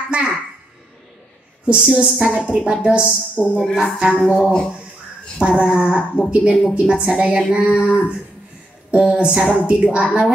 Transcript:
Nah, khusus kanggo pribados, umumna kanggo para mukimin mukimat sadayana, sareng piduana.